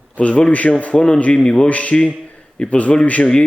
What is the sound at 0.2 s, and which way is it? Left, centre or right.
A man's voice, left.